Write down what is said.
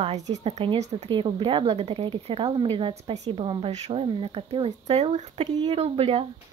А здесь наконец-то 3 рубля, благодаря рефералам, ребят, спасибо вам большое, накопилось целых 3 рубля.